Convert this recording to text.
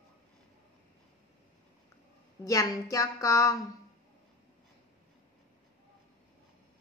Dành cho con.